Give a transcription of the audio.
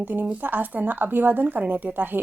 जयंतीनिमित्त आज त्यांना अभिवादन करण्यात येत आहे.